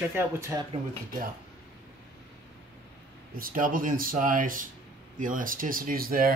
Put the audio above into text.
Check out what's happening with the dough. It's doubled in size. The elasticity's there.